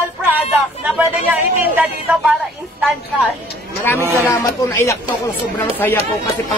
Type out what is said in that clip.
Product na pwede niyang itinda dito para instant cash. Maraming salamat po, naiyak po ako, sobrang saya po kasi.